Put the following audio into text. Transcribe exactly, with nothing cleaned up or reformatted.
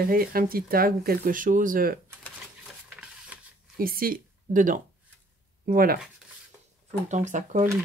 Un petit tag ou quelque chose ici dedans. Voilà. Faut le temps que ça colle.